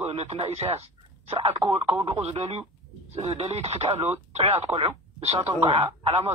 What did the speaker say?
ነቲ ናይ ኢሳያስ ስርዓት ከውድቑ ዝደልዩ ደለይቲ ፍትሒ ኣለዉ፣ ጥዑያት ቆልዑ። ንሳቶም ከዓ ዓላማ።